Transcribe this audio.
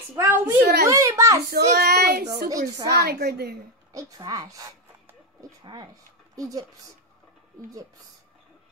Bro, we winning by 6 points, bro. Supersonic right there. They trash. They trash. Egypt. Egypt.